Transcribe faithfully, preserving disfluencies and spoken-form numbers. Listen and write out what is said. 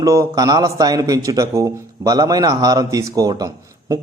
కణాల స్థాయిని పెంచుటకు బలమైన ఆహారం తీసుకోవటం.